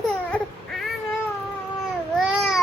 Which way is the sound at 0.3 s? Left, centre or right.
Centre.